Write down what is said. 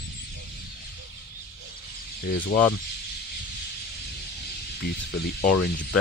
Here's one. Beautifully orange